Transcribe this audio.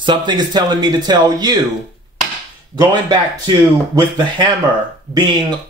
Something is telling me to tell you, going back to with the hammer being